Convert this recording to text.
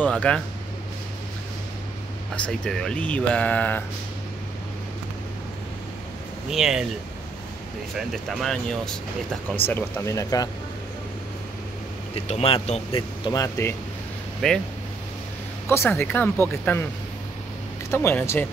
Acá, aceite de oliva, miel de diferentes tamaños, estas conservas también acá, de tomate, ¿ve? Cosas de campo que están buenas, che.